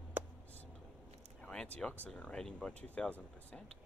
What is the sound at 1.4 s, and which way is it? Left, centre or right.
Speech, centre.